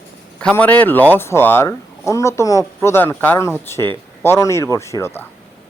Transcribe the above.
খামারে লস হওয়ার অন্যতম প্রধান কারণ হচ্ছে পরনির্ভরশীলতা।